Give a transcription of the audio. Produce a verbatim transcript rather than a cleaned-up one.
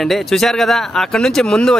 అండి. చూశారు కదా, అక్కడ నుంచి ముందు.